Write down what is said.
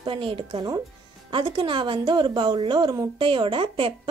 பண்ணி எடுக்கணும். அதுக்கு நான் வந்து ஒரு பவுலில் ஒரு முட்டையோட பெப்பர்,